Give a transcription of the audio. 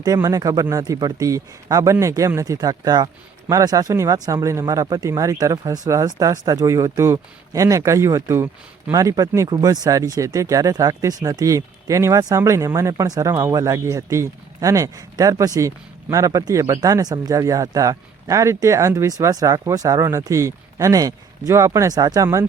તે મને ખબર નથી પડતી, આ બંને કેમ નથી થાકતા? મારા સાસુની વાત સાંભળીને મારા પતિ મારી તરફ હસતા હસતા જોયું હતું. એને કહ્યું હતું, મારી પત્ની ખૂબ જ સારી છે, તે ક્યારે થાકતી જ નથી. તેની વાત સાંભળીને મને પણ શરમ આવવા લાગી હતી અને ત્યાર પછી મારા પતિએ બધાને સમજાવ્યા હતા, આ રીતે અંધવિશ્વાસ રાખવો સારો નથી અને જો આપણે સાચા મન.